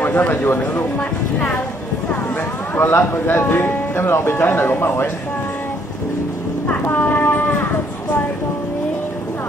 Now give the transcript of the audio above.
ใช้ประโยชน์นะลูก เห็นไหมก็รักก็ใช้ซื้อให้มันลองไปใช้หน่อยของป้าอ๋อย ไป ไปตรงนี้